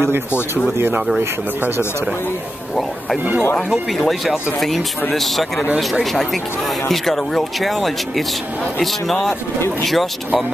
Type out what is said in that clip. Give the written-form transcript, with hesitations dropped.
Looking forward to with the inauguration of the president today? Well, I hope he lays out the themes for this second administration. I think he's got a real challenge. It's not just a